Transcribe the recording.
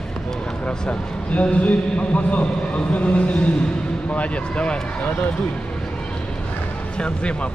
Прям красавчик. Молодец, давай, давай, давай, дуй. Тянзима.